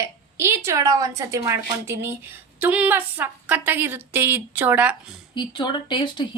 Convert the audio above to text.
ಈ ಚೋಡ ಒಂದ್ಸತಿ ಮಾಡ್ಕೊತೀನಿ, ತುಂಬ ಸಖತ್ತಾಗಿರುತ್ತೆ ಈ ಚೋಡ. ಈ ಚೋಡ ಟೇಸ್ಟ್.